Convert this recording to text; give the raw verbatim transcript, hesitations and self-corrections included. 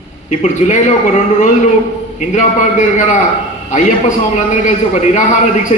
ఇప్పుడు జూలైలో ఒక రెండు రోజులు ఇందిరా పార్క్ దగ్గర అయ్యప్ప స్వాములందరూ కలిసి ఒక నిరాహార దీక్ష.